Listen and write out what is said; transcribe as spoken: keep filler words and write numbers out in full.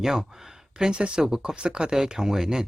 Princess of Cups 카드의 경우에는.